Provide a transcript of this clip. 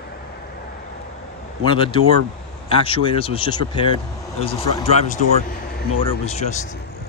One of the door actuators was just repaired. It was the driver's door motor was just